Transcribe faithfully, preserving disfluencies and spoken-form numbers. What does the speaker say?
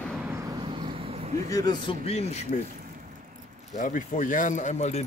Hier geht es zum Bienenschmidt. Da habe ich vor Jahren einmal den